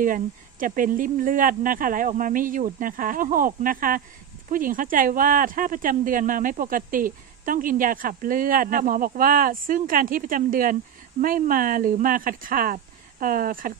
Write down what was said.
ดือนจะเป็นลิ่มเลือดนะคะไหลออกมาไม่หยุดนะคะข้อ6นะคะผู้หญิงเข้าใจว่าถ้าประจำเดือนมาไม่ปกติต้องกินยาขับเลือดนะหมอบอกว่าซึ่งการที่ประจำเดือนไม่มาหรือมาขาดขาด